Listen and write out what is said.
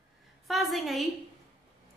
Fazem aí.